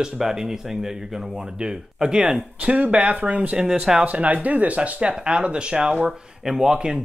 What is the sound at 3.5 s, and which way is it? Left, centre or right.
Speech, centre.